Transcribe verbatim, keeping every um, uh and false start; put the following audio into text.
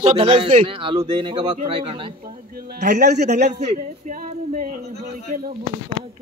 सब ढाला से आलू देने के बाद फ्राई करना है। ढाला से ढाला से।